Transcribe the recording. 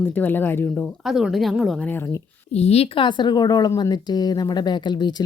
നിന്നിട്ട് വല്ല കാര്യമുണ്ടോ? അതുകൊണ്ട് ഞങ്ങളും അങ്ങനെ ഇറങ്ങി. ഈ കാസർഗോഡോളം വന്നിട്ട് നമ്മുടെ ബേക്കൽ ബീച്ചിൽ.